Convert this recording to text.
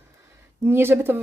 Nie żeby to